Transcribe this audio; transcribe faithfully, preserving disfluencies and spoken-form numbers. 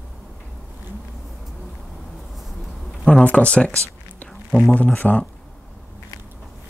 Oh no, I've got six. One more than I thought.